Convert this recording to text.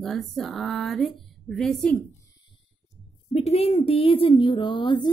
Are racing between these neurons.